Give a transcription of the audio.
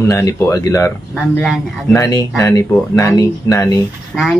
Nani po Aguilar. Ma'am Lan Aguilar. Nani, Nani po, Nani, Nani. Nani.